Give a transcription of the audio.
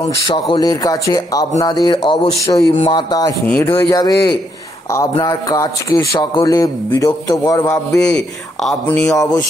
সকলের কাছে আপনাদের অবশ্যই মাথা হেঁট হয়ে যাবে। আপনার কাজকে সকলে বিরক্তকর ভাববে। আপনি অবশ্যই।